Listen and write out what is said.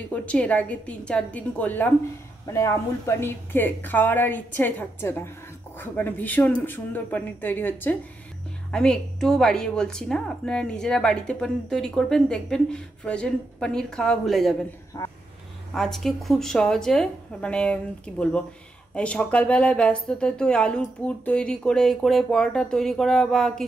করছি। এর আগে 3-4 দিন করলাম, মানে আমুল পনির খাওয়ার আর ইচ্ছাই থাকছে না, মানে ভীষণ সুন্দর পনির তৈরি হচ্ছে। আমি একটুও বাড়িয়ে বলছি না, আপনারা নিজেরা বাড়িতে পনির তৈরি করবেন, দেখবেন ফ্রোজেন পনির খাওয়া ভুলে যাবেন। আজকে খুব সহজে, মানে কি বলবো, এই সকালবেলায় ব্যস্ততায় তো আলুর পুর তৈরি করে এই করে পরোটা তৈরি করা বা।